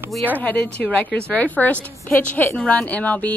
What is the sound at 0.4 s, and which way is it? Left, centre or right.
A woman's voice, centre.